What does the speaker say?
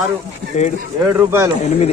6, 7, 7 రూపాయలు. 8.